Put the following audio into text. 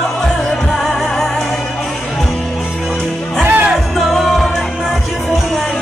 Blij. Hij gaat nooit, maak je voor mij.